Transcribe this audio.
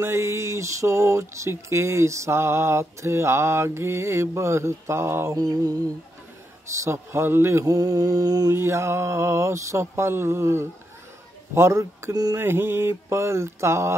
नई सोच के साथ आगे बढ़ता हूँ। सफल हूँ या असफल फर्क नहीं पड़ता।